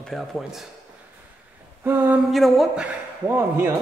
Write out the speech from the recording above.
PowerPoints. You know what? While I'm here,